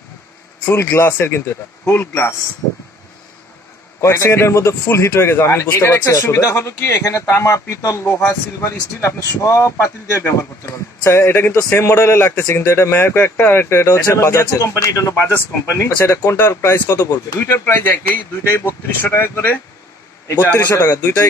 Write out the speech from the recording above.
ফুল গ্লাসের কিন্তু এটা। ফুল গ্লাস। কয়েক সেকেন্ডের মধ্যে ফুল হিট হয়ে গেছে, আমি বুঝতে পারছি। আসলে সুবিধা হলো কি, এখানে তামা, পিতল, লোহা, সিলভার, স্টিল আপনি সব পাতিল দিয়ে ব্যবহার করতে পারবেন। আচ্ছা, এটা কিন্তু সেম মডেলে লাগতেছে, কিন্তু এটা মেয়াকো একটা আর একটা এটা হচ্ছে বাজাজ কোম্পানি, এটা হলো বাজাজ কোম্পানি। আচ্ছা, এটা কোনটার প্রাইস কত পড়বে? দুইটার প্রাইস একই, দুইটাই 3200 টাকা করে। 3200 টাকা দুইটাই।